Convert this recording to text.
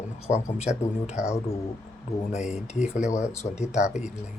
ความคมชัดดูนิ้วเท้าดูในที่เขาเรียกว่าส่วนที่ตาพระอินทร์อะไร